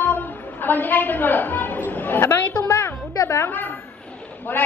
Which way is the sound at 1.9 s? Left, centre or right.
Left.